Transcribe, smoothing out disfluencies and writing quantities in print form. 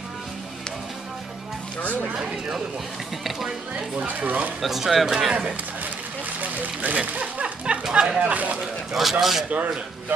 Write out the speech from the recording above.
Darling, I get your other one. One's for up. Let's try over here. Right here. Darn it. Darn it.